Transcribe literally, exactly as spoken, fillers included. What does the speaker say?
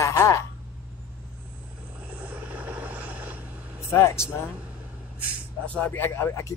Aha. Facts, man. That's why I, be, I, I, I keep.